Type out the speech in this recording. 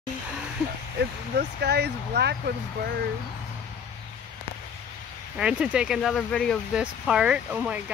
The sky is black with birds. I had to take another video of this part. Oh my god.